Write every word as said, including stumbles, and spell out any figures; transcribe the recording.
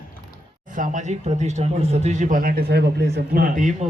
सामाजिक प्रतिष्ठान सतीशजी पालांडे साहेब, आपले संपूर्ण टीम.